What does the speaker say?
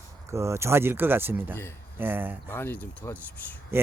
좋아질 것 같습니다. 예. 예. 많이 좀 도와주십시오. 예.